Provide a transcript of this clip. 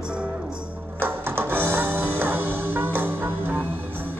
(no speech)